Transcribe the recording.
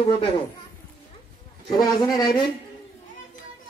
দেখো, সবাই আছে না ডায়েরি?